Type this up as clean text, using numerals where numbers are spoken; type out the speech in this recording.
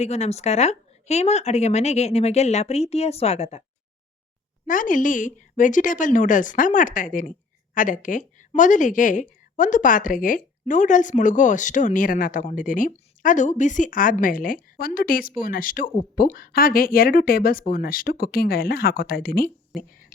ಎಲ್ಲರಿಗೂ ನಮಸ್ಕಾರ. ಹೇಮಾ ಅಡುಗೆ ಮನೆಗೆ ನಿಮಗೆಲ್ಲ ಪ್ರೀತಿಯ ಸ್ವಾಗತ. ನಾನಿಲ್ಲಿ ವೆಜಿಟೇಬಲ್ ನೂಡಲ್ಸ್ನ ಮಾಡ್ತಾಯಿದ್ದೀನಿ. ಅದಕ್ಕೆ ಮೊದಲಿಗೆ ಒಂದು ಪಾತ್ರೆಗೆ ನೂಡಲ್ಸ್ ಮುಳುಗೋ ಅಷ್ಟು ನೀರನ್ನು ತಗೊಂಡಿದ್ದೀನಿ. ಅದು ಬಿಸಿ ಆದಮೇಲೆ 1 ಟೀ ಸ್ಪೂನಷ್ಟು ಉಪ್ಪು ಹಾಗೆ 2 ಟೇಬಲ್ ಸ್ಪೂನಷ್ಟು ಕುಕ್ಕಿಂಗ್ ಆಯಿಲ್ನ ಹಾಕೋತಾ ಇದ್ದೀನಿ.